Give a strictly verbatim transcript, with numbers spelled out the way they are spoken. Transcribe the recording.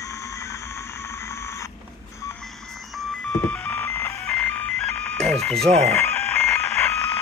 That is bizarre.